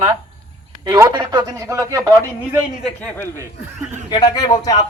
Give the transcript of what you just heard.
না। এই অতিরিক্ত জিনিসগুলোকে বডি নিজেই নিজে খেয়ে ফেলবে, এটাকে বলছে।